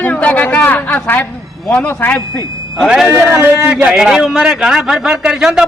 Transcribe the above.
ફૂમતા કાકા, આ સાહેબ મોનો સાહેબ છે. હવે ગયડી ઉંમરે ઘણા ફરફર કરશો ને તો.